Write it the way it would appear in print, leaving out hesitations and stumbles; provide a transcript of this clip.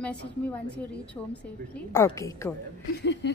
Message me once you reach home safely. Okay, cool.